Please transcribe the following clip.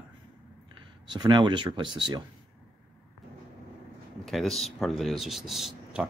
So for now, we'll just replace the seal. Okay, this part of the video is just this talk.